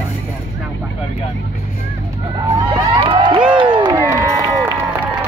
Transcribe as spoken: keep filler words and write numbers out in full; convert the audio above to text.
Now back. Where we going?